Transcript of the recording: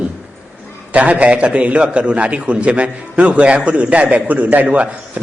แต่ให้แผ่กับตัวเองเรียกว่ากรุณาธิคุณใช่ไหมเมื่อเผื่อแผ่คนอื่นได้แบ่งคนอื่นได้รู้ว่า